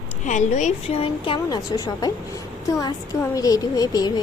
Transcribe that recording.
Hello everyone, কেমন আছো সবাই? তো আজকেও আমি রেডি হয়ে বের হয়ে